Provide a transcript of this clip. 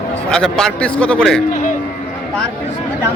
আচ্ছা, per piece কত করে? Per piece.